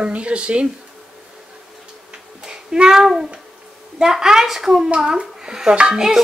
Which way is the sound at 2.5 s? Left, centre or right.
Centre.